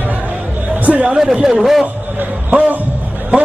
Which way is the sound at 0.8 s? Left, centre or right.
Right.